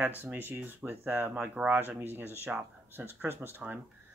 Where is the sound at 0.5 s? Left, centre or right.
Right.